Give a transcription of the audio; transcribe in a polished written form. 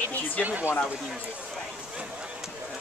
If you give me one, I would use it.